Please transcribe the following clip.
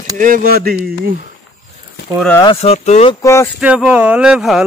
বাদি ওরা শত কষ্টে বলে ভালো।